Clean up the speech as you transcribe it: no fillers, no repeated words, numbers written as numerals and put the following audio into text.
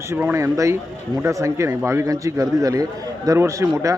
दरवर्षीप्रमाणे यंदाही मोठ्या संख्येने भाविकांची गर्दी झाली आहे. दरवर्षी मोठ्या.